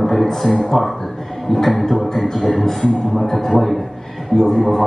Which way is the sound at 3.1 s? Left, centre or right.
Centre.